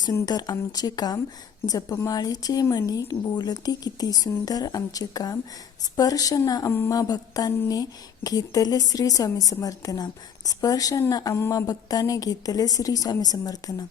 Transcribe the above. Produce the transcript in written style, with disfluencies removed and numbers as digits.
सुंदर आमचे काम. जपमाळेचे मणी बोलती किती सुंदर आमचे काम. स्पर्श ना आम्हा भक्तांनी घेतले श्री स्वामी समर्थ नाम. स्पर्श ना आम्हा भक्ताने घेतले श्री स्वामी समर्थ नाम.